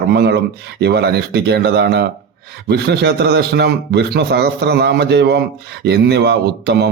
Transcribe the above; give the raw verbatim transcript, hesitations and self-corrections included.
കർമ്മങ്ങളും ഇവർ അനുഷ്ഠിക്കേണ്ടതാണ്. വിഷ്ണു ക്ഷേത്ര ദർശനം, വിഷ്ണു സഹസ്രനാമജപം എന്നിവ ഉത്തമം.